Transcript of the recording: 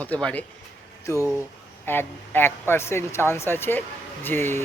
হতে পারে। তো 1% চান্স আছে যে।